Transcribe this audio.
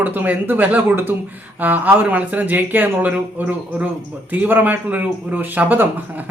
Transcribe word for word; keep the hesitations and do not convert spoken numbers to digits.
കൊടുത്തും എന്ത് വില കൊടുത്തും ആ, ആ ഒരു മത്സരം ജയിക്കുക എന്നുള്ളൊരു ഒരു ഒരു തീവ്രമായിട്ടുള്ളൊരു ഒരു ശപഥം.